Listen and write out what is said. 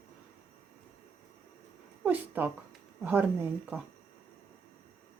Ось так гарненько.